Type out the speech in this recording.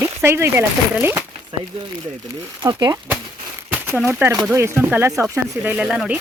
Size ಇದೆ ಅಲ್ಲ sir ಇದರಲ್ಲಿ? ಸೈಜ್ ಇದೆ ಇದರಲ್ಲಿ. ಓಕೆ, ಸೊ ನೋಡ್ತಾ ಇರ್ಬೋದು, ಎಷ್ಟೊಂದು ಕಲರ್ಸ್ ಆಪ್ಷನ್ಸ್ ಇದೆ ಇಲ್ಲೆಲ್ಲ ನೋಡಿ.